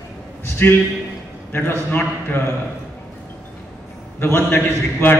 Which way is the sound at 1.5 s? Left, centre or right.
Left.